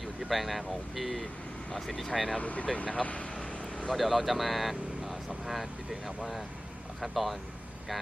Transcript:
อยู่ที่แปลงนาของพี่สิทธิชัยนะครับหรือพี่ตึงนะครับ ก็เดี๋ยวเราจะมาสัมภาษณ์พี่ตึงนะครับว่าขั้นตอนกา